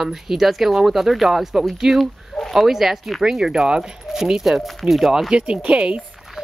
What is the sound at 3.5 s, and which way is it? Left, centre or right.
Speech, centre.